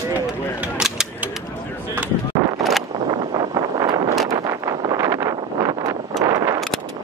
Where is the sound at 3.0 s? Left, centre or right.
Right.